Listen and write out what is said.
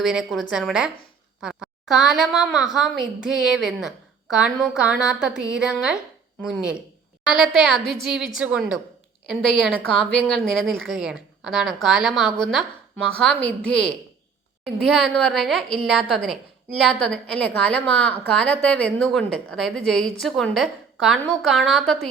കുറിച്ചാണ് ഇവിടെ. കാലമാ മഹാമിഥ്യയെ വെന്ന് കാൺമു കാണാത്ത തീരങ്ങൾ മുന്നിൽ. കാലത്തെ അതിജീവിച്ചുകൊണ്ടും എന്ത് ചെയ്യാണ്? കാവ്യങ്ങൾ നിലനിൽക്കുകയാണ്. അതാണ് കാലമാകുന്ന മഹാമിഥ്യയെ. മിഥ്യ എന്ന് പറഞ്ഞു കഴിഞ്ഞാൽ ഇല്ലാത്തതിനെ, ഇല്ലാത്തത് അല്ലേ? കാലത്തെ വെന്നുകൊണ്ട്, അതായത് ജയിച്ചുകൊണ്ട്, കാൺമു കാണാത്ത.